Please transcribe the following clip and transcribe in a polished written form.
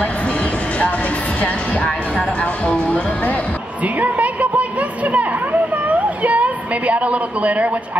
I like to extend the eyeshadow out a little bit. Do your makeup like this tonight. I don't know. Yes. Maybe add a little glitter, which I